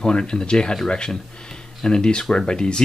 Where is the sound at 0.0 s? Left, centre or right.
Left.